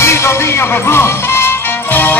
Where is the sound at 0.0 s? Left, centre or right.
Left.